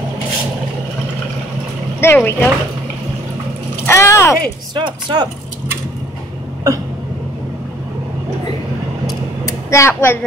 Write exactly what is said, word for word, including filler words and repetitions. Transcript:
There we go. Oh! Okay, stop, stop. That was